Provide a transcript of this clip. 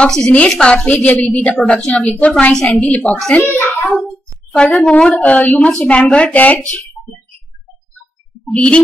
Oxygenase pathway, there will be the production of leukotrienes and the lipoxin. Furthermore, you must remember that bleeding